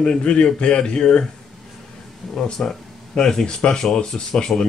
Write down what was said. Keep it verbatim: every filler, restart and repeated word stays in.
And VideoPad here. Well, it's not, not anything special, it's just special to